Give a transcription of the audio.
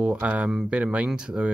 Bear in mind,